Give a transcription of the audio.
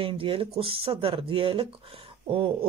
ديالك والصدر ديالك.